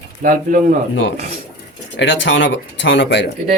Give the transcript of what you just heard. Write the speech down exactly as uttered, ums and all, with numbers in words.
লাল পিলং নর। নর। এটা ছাওনা, ছাওনা পায়রা। এটা।